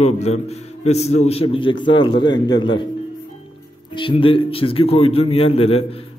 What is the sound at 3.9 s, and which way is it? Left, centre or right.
A man's voice, left.